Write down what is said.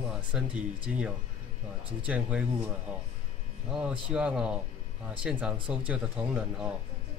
身体已经有逐渐恢复了哦，然后希望现场搜救的同仁哦。